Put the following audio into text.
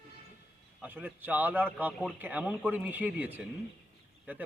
আসলে চাল আর কাঁকড়কে এমন করে মিশিয়ে দিয়েছেন যাতে।